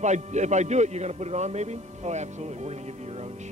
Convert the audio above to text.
If I do it, you're going to put it on maybe? Oh, absolutely. We're going to give you your own.